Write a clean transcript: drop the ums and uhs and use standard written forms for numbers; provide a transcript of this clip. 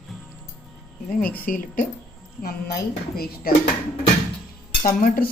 ഇത് മിക്സിയിലിട്ട് നന്നായി പേസ്റ്റാക്കും. ടൊമാറ്റോ.